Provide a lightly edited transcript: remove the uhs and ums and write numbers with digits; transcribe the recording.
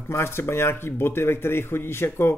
Máš třeba nějaký boty, ve kterých chodíš jako